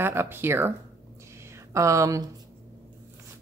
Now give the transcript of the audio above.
Up here.